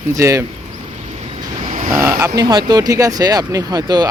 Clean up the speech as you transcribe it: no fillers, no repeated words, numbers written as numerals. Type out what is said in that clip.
যে আপনি হয়তো ঠিক আছে, আপনি হয়তো।